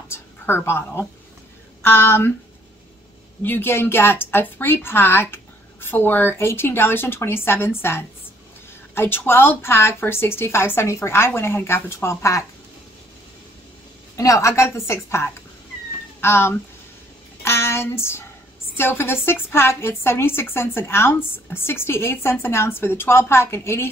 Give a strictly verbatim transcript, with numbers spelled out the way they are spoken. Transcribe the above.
Per bottle. Um, you can get a three pack for eighteen dollars and twenty-seven cents, a twelve pack for sixty-five seventy-three. I went ahead and got the twelve pack. No, I got the six pack. Um, and so for the six pack, it's seventy-six cents an ounce, sixty-eight cents an ounce for the twelve pack, and eighty.